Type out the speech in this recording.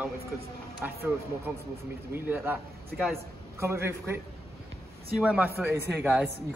With because I feel it's more comfortable for me to wheelie like that. So guys, come over here quick. See where my foot is here, guys. You